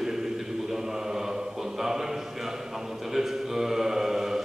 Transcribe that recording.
Respectiv cu doamna contabil și am înțeles că